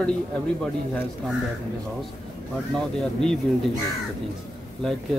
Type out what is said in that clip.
Everybody has come back in the house, but now they are rebuilding the things. Like.